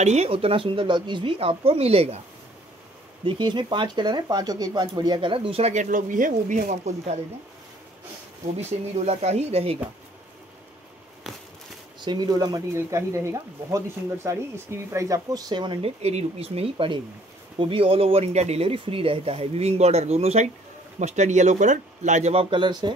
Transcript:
साड़ी है, उतना सुंदर ब्लाउज पीस भी आपको मिलेगा। देखिए इसमें 5 कलर है, पांचों के पांच बढ़िया कलर। दूसरा कैटलॉग भी है, वो भी हम आपको दिखा देते हैं, वो भी सेमी डोला का ही रहेगा, सेमी डोला मटेरियल का ही रहेगा। बहुत ही सुंदर साड़ी, इसकी भी प्राइस आपको 780 रुपीज़ में ही पड़ेगी, वो भी all over India delivery free रहता है। वीविंग बॉर्डर दोनों side, mustard yellow colour, लाजवाब कलर है।